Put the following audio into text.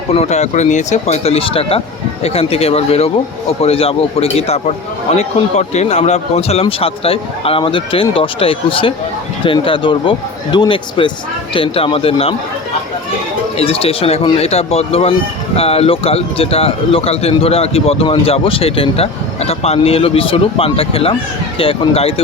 15 টাকা করে নিয়েছে, 45 টাকা। এখান থেকে এবার বেরোবো, ওপরে যাব, ওপরে গিয়ে তারপর অনেকক্ষণ পর ট্রেন, আমরা পৌঁছালাম 7টায়, আর আমাদের ট্রেন 10টা 21-এ ট্রেনটা ধরবো। দুন এক্সপ্রেস ট্রেনটা আমাদের নাম। এই যে স্টেশন এখন, এটা বর্ধমান লোকাল, যেটা লোকাল ট্রেন ধরে আর কি বর্ধমান যাব সেই ট্রেনটা। একটা পান নিয়ে এলো বিশ্বরূপ, পানটা খেলাম, খেয়ে এখন গাড়িতে।